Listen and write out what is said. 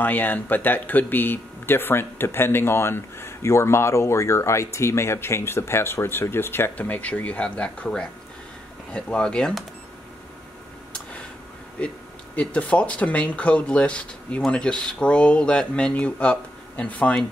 But that could be different depending on your model, or your IT may have changed the password, so just check to make sure you have that correct. Hit login. It defaults to main code list. You want to just scroll that menu up and find